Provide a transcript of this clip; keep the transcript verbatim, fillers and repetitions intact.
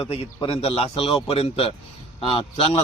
तर इथपर्यंत लासलगावपर्यंत अं, चांगला.